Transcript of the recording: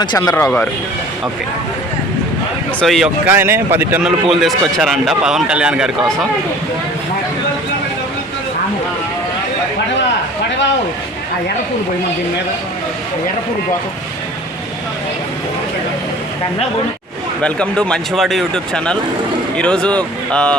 చంద్రరావు గారు. Okay, so ఈ ఒక్క ఆయనే 10 టన్నుల పూలు తీసుకొచ్చారంట పవన్ కళ్యాణ్ గారి కోసం. పడవ ఆ ఎర్ర పూలు పోయి మన దీని మీద ఎర్ర పూలు పోతాం దాని మీద పోయి. Welcome to Manchivadu YouTube channel. ఈరోజు